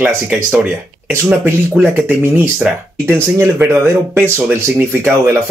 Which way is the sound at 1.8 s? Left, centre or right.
Right.